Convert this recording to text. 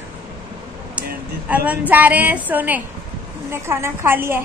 अब हम जा रहे हैं सोने, हमने खाना खा लिया है।